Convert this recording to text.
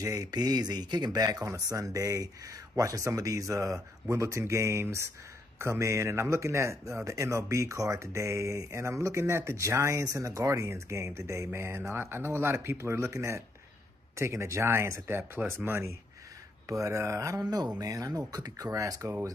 Peezy, kicking back on a Sunday, watching some of these Wimbledon games come in, and I'm looking at the MLB card today, and I'm looking at the Giants and the Guardians game today, man. I know a lot of people are looking at taking the Giants at that plus money, but I don't know, man. I know Cookie Carrasco is